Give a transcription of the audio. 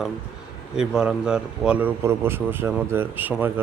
এই বারান্দার ওয়ালের উপরে বসে বসে আমাদের সময়।